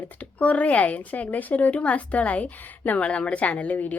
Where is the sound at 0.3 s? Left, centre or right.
Left.